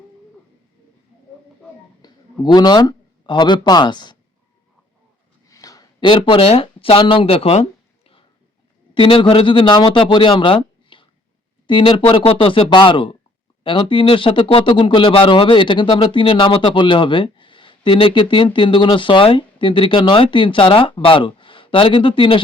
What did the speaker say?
গুণন হবে 5। এরপরে 4 নং দেখো, তিনের ঘরে যদি নামতা পড়ি আমরা, তিনের পরে কত আছে? 12। এখন তিনের সাথে কত গুণ করলে 12 হবে? এটা কিন্তু আমরা তিনের নামতা পড়লে হবে। তিন একে তিন, তিন দুগুণ ছয়, তিন তিরিকা নয়, তিন চারা 12। তাহলে কিন্তু তিনের